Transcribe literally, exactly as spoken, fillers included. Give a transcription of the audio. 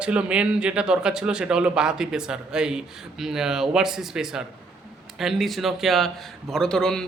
ছিল মেন যেটা দরকার ছিল সেটা হলো বাহাতি পেসার, এই ওভারসিজ পেসার অ্যান্ডি চিনকিয়া, ভরতরণ।